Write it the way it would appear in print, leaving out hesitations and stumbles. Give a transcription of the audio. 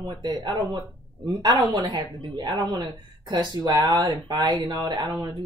Want that. I don't want to have to do that. I don't want to cuss you out and fight and all that. I don't want to do